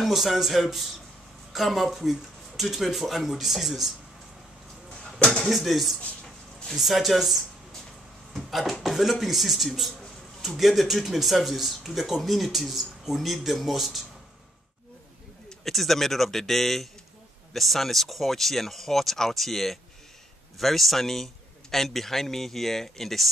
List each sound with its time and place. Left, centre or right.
0.0 s speech: centre
5.2 s speech: centre
5.5 s speech: centre
15.6 s speech: centre